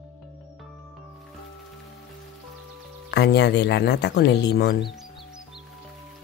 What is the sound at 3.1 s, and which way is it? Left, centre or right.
Speech, left.